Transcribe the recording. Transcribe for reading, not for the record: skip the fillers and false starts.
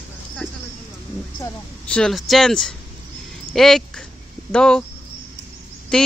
चलो चेंज, 1 2।